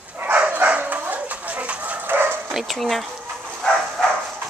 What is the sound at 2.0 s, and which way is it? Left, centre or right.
Bow-wow, right.